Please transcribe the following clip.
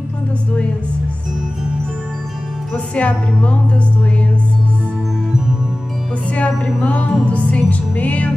Limpando as doenças. Você abre mão das doenças. Você abre mão dos sentimentos.